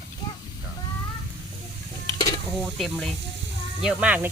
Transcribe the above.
โอ้โหเต็มเลย เยอะมากเลย